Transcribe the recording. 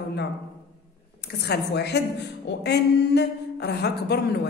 ولا كتخالف واحد، و n راها كبر من.